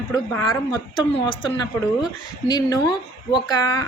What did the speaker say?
భారం మొత్తం మోస్తున్నప్పుడు నిన్ను ఒక.